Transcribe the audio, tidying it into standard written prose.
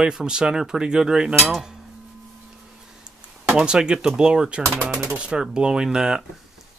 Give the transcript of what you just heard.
Away from center pretty good right now. Once I get the blower turned on, it'll start blowing that.